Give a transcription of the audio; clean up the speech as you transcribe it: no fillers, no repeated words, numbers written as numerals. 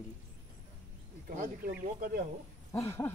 कहाँ दिखला मुँह कर रहा हो?